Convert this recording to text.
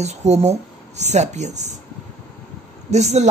Homo sapiens. This is the